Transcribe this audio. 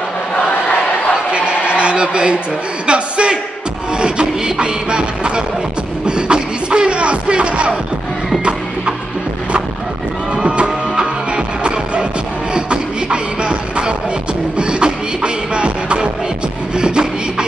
An elevator. Now sing! You need me, man, I don't need you. You need, scream it out, scream it out. Man, I don't need you. You need me, man, I don't need you. You need me, man, I don't need you. You need me.